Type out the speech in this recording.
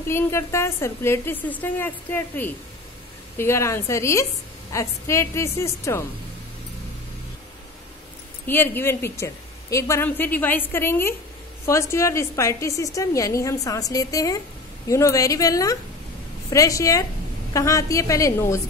Clean करता है, circulatory system या एक्सक्रेटरी? तो your answer is excretory system. Here given picture, एक बार हम फिर रिवाइज करेंगे। First your respiratory system, यानी हम सांस लेते हैं, you know very well ना। फ्रेश एयर कहाँ आती है? पहले नोज।